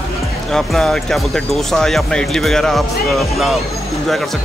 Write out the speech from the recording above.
अपना क्या बोलते हैं डोसा या अपना इडली वगैरह आप अपना इंजॉय कर सकते।